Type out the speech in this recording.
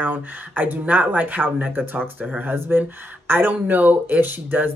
I do not like how Nneka talks to her husband. I don't know if she does.